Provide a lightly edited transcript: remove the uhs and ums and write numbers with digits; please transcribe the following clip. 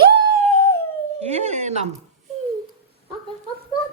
Ye, năm.